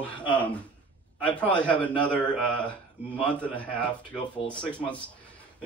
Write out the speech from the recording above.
I probably have another month and a half to go full 6 months.